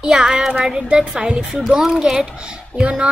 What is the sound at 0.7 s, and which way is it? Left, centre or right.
A child's voice, centre.